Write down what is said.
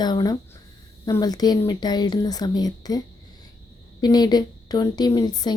ആവണം നമ്മൾ തേൻ മിഠായി ഇടുന്ന സമയത്ത്. പിന്നീട് 20 മിനിറ്റ്സ്.